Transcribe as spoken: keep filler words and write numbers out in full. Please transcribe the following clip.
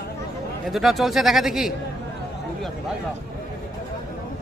এ দুটো চলছে দেখা দেখি।